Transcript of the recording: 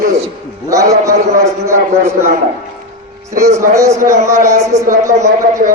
డ్రాలో పాల్గొనవలసిందిగా కోరుతున్నాము. శ్రీ చౌడేశ్వరి అమ్మవారి ఆశీస్సులతో మోపర్తి.